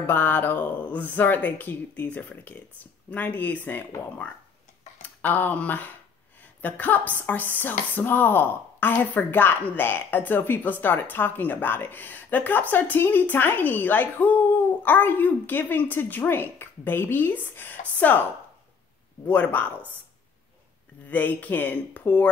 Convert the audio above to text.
Bottles, aren't they cute? These are for the kids. 98 cent Walmart. The cups are so small. I had forgotten that until people started talking about it. The cups are teeny tiny. Like, who are you giving to drink? Babies? So, water bottles. They can pour.